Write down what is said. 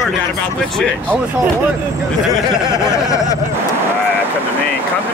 Forgot about the switch. Oh, it's all work. All right, come to me. Come to